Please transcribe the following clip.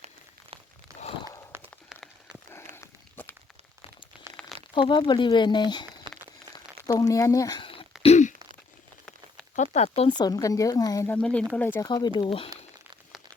เพราะว่าบริเวณใน ตรงเนี้ยเนี่ย เขาตัดต้นสนกันเยอะไง แล้วแม่ลินก็เลยจะเข้าไปดู